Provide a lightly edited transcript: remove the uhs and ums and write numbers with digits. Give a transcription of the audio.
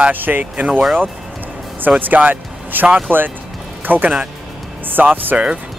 Shake in the world. So it's got chocolate coconut soft serve.